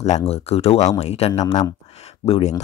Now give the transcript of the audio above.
Là người cư trú ở Mỹ trên 5 năm. Bưu điện.